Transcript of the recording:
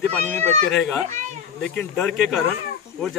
पानी में बैठ के रहेगा, लेकिन डर के कारण वो।